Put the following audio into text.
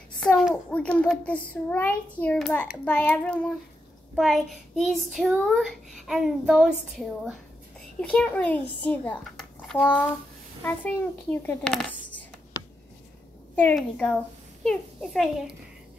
So we can put this right here by everyone, by these two and those two. You can't really see the claw. I think you could just, there you go. Here, it's right here.